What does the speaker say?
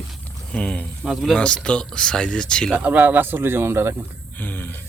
মাছগুলো মাছ তো সাইজের ছিল। আমরা রাস্তা লই যাবো আমরা, রাখেন।